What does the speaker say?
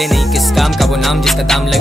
नहीं किस काम का वो नाम जिसका दाम लगे।